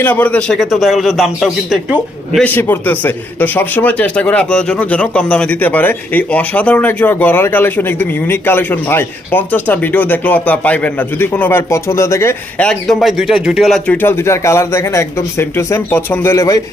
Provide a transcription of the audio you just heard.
না পড়তে সেক্ষেত্রে দেখা গেলো যে দামটাও কিন্তু একটু বেশি পড়তেছে। তো সবসময় চেষ্টা করে আপনাদের জন্য যেন কম দামে দিতে পারে। এই অসাধারণ এক জোড়া গড়ার কালেকশন, একদম ইউনিক কালেকশন ভাই, 50টা ভিডিও দেখলেও আপনারা পাইবেন না। যদি কোনো ভাই পছন্দ থাকে, একদম ভাই দুইটা জুটিওয়ালা চুইঠাল, দুইটার কালার দেখেন একদম same to same, পছন্দ হলে ভাই।